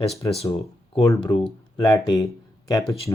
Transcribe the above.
Espresso, cold brew, latte, cappuccino.